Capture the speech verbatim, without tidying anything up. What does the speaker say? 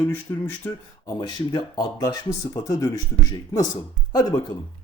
Dönüştürmüştü ama şimdi adlaşmış sıfata dönüştürecek. Nasıl? Hadi bakalım.